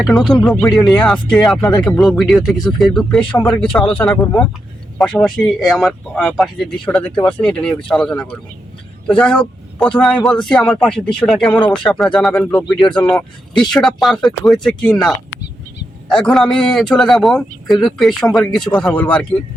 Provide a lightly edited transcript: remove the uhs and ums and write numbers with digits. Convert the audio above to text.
একটা নতুন blog video নিয়ে। আজকে আপনাদেরকে ব্লগ ভিডিওতে কিছু ফেসবুক পেজ সম্পর্কে কিছু আলোচনা করব, পাশাপাশি আমার পাশে যে দৃশ্যটা দেখতে পাচ্ছেন এটা নিয়ে কিছু আলোচনা করব। তো যাই হোক, প্রথমে আমি বলতেছি আমার পাশের দৃশ্যটা কেমন অবশ্যই আপনারা জানাবেন ব্লগ ভিডিওর জন্য, দৃশ্যটা পারফেক্ট হয়েছে কি না। এখন আমি চলে যাব ফেসবুক পেজ সম্পর্কে কিছু কথা বলবো আর কি।